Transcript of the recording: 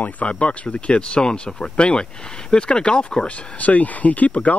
Only $5 for the kids, so on and so forth. But anyway, it's got a golf course. So you keep a golf